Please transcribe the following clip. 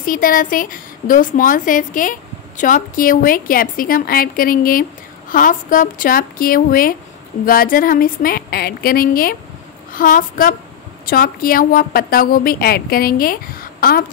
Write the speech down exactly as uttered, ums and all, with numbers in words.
इसी तरह से दो स्मॉल साइज़ के चॉप किए हुए कैप्सिकम ऐड करेंगे। Half cup chop किए हुए गाजर हम इसमें ऐड करेंगे। Half cup chop किया हुआ पत्ता गोभी ऐड करेंगे। आप।